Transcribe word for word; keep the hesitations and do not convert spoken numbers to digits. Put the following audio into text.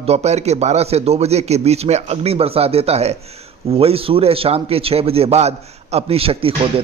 दोपहर के बारह से दो बजे के बीच में अग्नि बरसा देता है, वही सूर्य शाम के छह बजे बाद अपनी शक्ति खो देता।